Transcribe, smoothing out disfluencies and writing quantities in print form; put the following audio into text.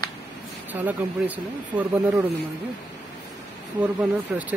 చాలా కంపెనీస్ ఉన్నాయి. 4 బర్నర్ కూడా ఉంది మనకి. 4 burner prestige.